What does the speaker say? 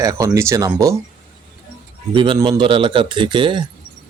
এখন নিচে নামবো। বিমানবন্দর এলাকা থেকে।